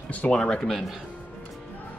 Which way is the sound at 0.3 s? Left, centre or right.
Centre.